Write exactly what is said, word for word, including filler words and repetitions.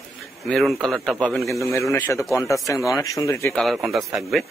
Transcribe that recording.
Maroon কালারটা পাবেন কিন্তু মেরুনের সাথে কন্ট্রাস্ট কিন্তু অনেক সুন্দর একটি কালার কন্ট্রাস্ট থাকবে।